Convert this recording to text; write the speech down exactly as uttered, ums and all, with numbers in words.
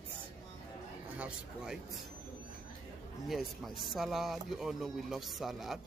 I have Sprite. Here's my salad. You all know we love salad.